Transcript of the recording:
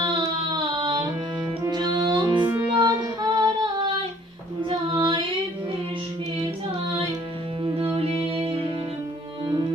জ্যোৎস্না ধারায় যায় ভেসে যায় দোলের।